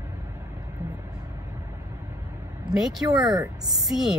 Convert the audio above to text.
Make your scene.